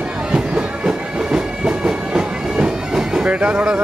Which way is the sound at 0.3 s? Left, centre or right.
Right.